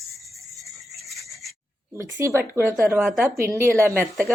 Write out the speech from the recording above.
Mixie పట్టుకున్న తర్వాత పిండి ఇలా మెత్తగా.